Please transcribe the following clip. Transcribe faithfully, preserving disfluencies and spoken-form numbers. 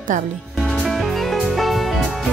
Potable.